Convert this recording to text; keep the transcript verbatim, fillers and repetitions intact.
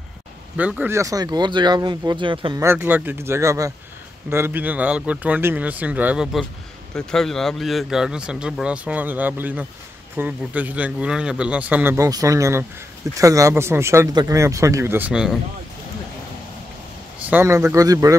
बिल्कुल जी, असां इक होर जगह पर हून पहुंचे आं। इत्थै मैटलक इक जगह है डरबी ने नाल, कोई twenty minutes the drive उप्पर। ते इत्थै बी जनाब लिए गार्डन सेंटर बड़ा सोह्ना जनाब ली ना, फुल्ल बूह्टे शूटे, अंगूरां दियां बेलां सामने बहुत सोह्नियां न। इत्थै जनाब अस शैड तक्कने आं, तुसें गी बी दस्सने आं। सामने तक्को जी, बड़े।